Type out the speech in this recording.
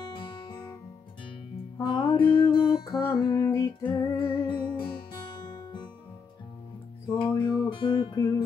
春を感じてそよ吹く。